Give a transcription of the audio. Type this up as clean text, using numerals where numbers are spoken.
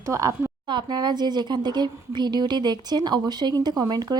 তো আপনারা যে যেখান থেকে ভিডিওটি দেখছেন অবশ্যই কিন্তু কমেন্ট করে।